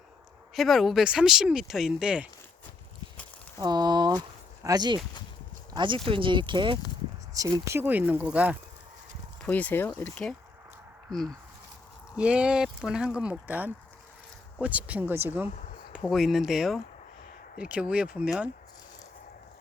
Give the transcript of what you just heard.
해발 530m인데 아직도 이제 이렇게 지금 피고 있는 거가 보이세요? 이렇게 예쁜 황금목단 꽃이 핀 거 지금 보고 있는데요. 이렇게 위에 보면.